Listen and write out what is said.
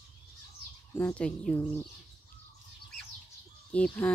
น่าจะอยู่ 25